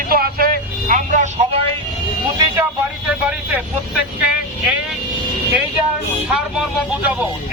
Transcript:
আছে, আমরা সবাই প্রতিটা বাড়িতে বাড়িতে প্রত্যেককে এইটার সারমর্ম বোঝাবো।